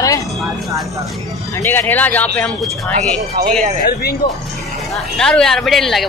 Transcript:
अंडे का ठेला जहाँ पे हम कुछ खाएंगे। दारू यार बढ़िया नहीं लगे।